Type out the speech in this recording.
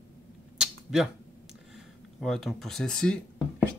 Bien. Voilà donc pour celle-ci.